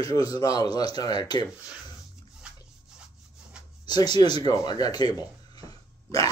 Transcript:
Was the last time I had cable. 6 years ago, I got cable.